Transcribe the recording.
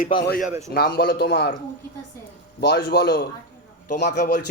কৃপা হয়ে যাবে। নাম বলো তোমার। অঙ্কিতা সেন। বয়স বলো। 18। তোমাকে বলছি।